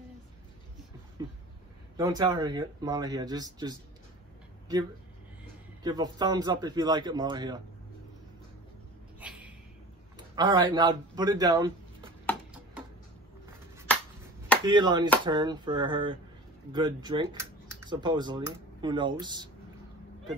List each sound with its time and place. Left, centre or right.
2.0 s speech: centre
5.9 s speech: centre
10.1 s a man's voice: centre
14.6 s speech: centre